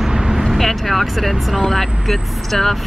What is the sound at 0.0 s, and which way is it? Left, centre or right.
Vehicle, centre.